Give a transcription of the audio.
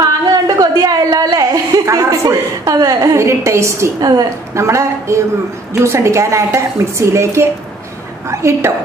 മാങ്ങ കണ്ട് കൊതിയായല്ലോ അല്ലേ? കളർഫുൾ, അതെ, വെരി ടേസ്റ്റി. അതെ. നമ്മൾ ജ്യൂസ് അടിക്കാനായിട്ട് മിക്സിയിലേക്ക് ഇട്ടു.